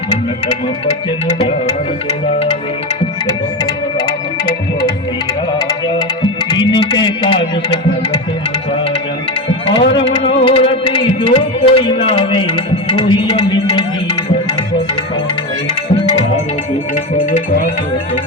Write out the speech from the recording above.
મન ક્રમ વચન ધ્યાન जो लावे, सब पर राम तपस्वी राजा, तिनके काज सकल तुम साजा। और मनोरथी जो कोई लावे, सोई अमित जीवन फल पावे। चारों जुग परताप।